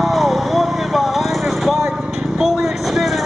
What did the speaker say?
Oh, looking behind his bike, fully extended.